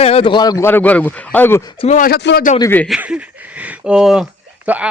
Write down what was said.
দেখো, আর তুমি আমার সাথে পুরো যাও নিবে। ও তো।